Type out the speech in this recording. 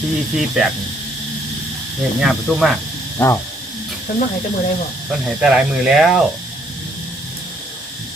448นี่ย่าประตูมา อ้าว เพิ่นมาให้แต่มื้อใดพ่อ มันให้แต่หลายมือแล้ว